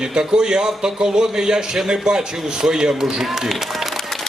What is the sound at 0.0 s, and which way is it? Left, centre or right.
A man's voice, right.